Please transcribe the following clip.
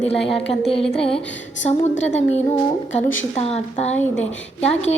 ಯಾಕಂತ ಹೇಳಿದರೆ ಸಮುದ್ರದ ಮೀನು ಕಲುಷಿತ ಆಗ್ತಾ ಇದೆ. ಯಾಕೆ?